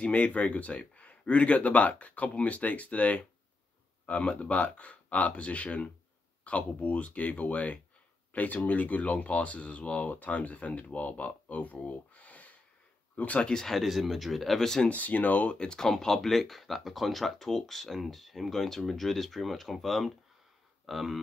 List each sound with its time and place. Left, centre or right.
0.0 s speech: left
4.3 s speech: left
13.4 s speech: centre
13.7 s speech: centre
14.9 s speech: left
15.5 s speech: left
15.9 s speech: centre
20.8 s a sound: centre